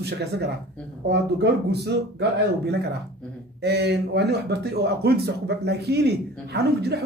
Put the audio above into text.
Shaqaysan karaa oo hadduu gabar guursado, gabar ayada uu biilan karaa. Waa nin wax bartay oo aqoontiisa wax ku bartay, laakiin xanuunka jira.